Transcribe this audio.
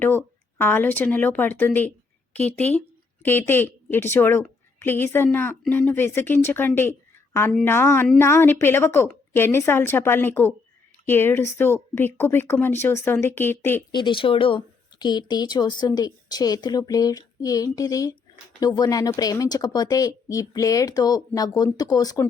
ఆలోచనలో పడుతుంది. కీర్తి, కీర్తి, ఇటు చూడు. ప్లీజ్ అన్నా, నన్ను విసిగించకండి. అన్నా అన్నా అని పిలవకు, ఎన్నిసార్లు చెప్పాలి నీకు? ఏడుస్తూ బిక్కు బిక్కుమని చూస్తోంది కీర్తి. ఇది చూడు. కీర్తి చూస్తుంది. చేతిలో బ్లేడ్. ఏంటిది? నువ్వు నన్ను ప్రేమించకపోతే ఈ బ్లేడ్తో నా గొంతు కోసుకుంటా.